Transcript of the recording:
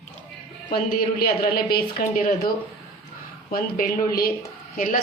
ಒಂದು ಈರುಳ್ಳಿ ಅದರಲ್ಲೇ ಬೇಯಿಸ್ಕೊಂಡಿರೋದು, ಒಂದು ಬೆಳ್ಳುಳ್ಳಿ ಎಲ್ಲ.